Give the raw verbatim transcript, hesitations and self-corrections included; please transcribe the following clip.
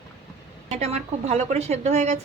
এটা আমার খুব ভালো করে সেদ্ধ হয়ে গেছে।